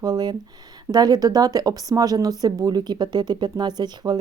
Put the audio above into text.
хвилин. Далі додати обсмажену цибулю, кип'ятити 15 хвилин.